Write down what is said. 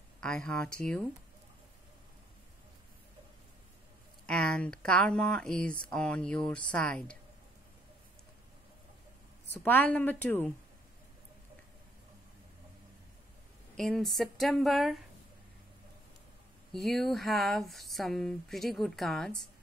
I heart you. And karma is on your side. So pile number 2. In September, you have some pretty good cards.